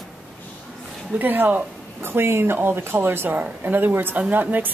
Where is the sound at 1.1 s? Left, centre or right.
Right.